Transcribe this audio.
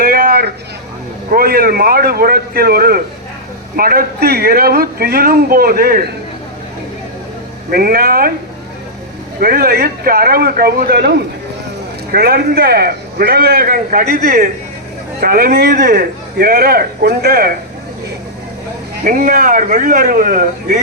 பிள்ளையார் கோயில் மாடுபுறத்தில் ஒரு மடத்து இரவு துயிலும் போது மின்னாய் வெள்ளையிட்டு அரவு கவுதலும் கிளர்ந்த விடவேகம் கடிது தலைமீது ஏற கொண்ட மின்னார் வெள்ளருவு.